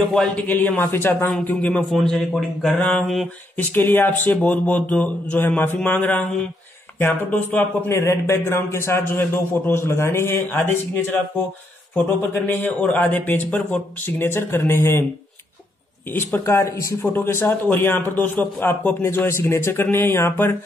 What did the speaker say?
Quality के लिए माफी चाहता हूं क्योंकि मैं फोन से रिकॉर्डिंग कर रहा हूं, इसके लिए आपसे बहुत बहुत जो है माफी मांग रहा हूं। यहाँ पर दोस्तों आपको अपने रेड बैकग्राउंड के साथ जो है दो फोटोज लगाने हैं। आधे सिग्नेचर आपको फोटो पर करने हैं और आधे पेज पर सिग्नेचर करने हैं, इस प्रकार इसी फोटो के साथ। और यहाँ पर दोस्तों आपको अपने जो है सिग्नेचर करने हैं। यहाँ पर।